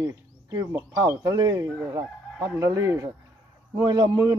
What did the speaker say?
คือบักพร้าวทะเล พันธุ์ทะเล หน่วยละหมื่น